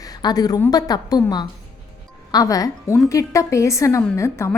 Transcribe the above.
அது ரொம்ப தப்புமா. அவ உன்கிட்ட பேசணும்னு.